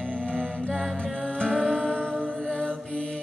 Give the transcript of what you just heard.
And I know there'll be.